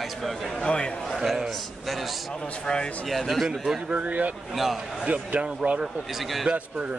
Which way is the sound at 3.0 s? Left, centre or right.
Centre.